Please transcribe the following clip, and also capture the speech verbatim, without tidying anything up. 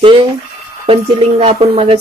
ते पंचलिंग आपण मग.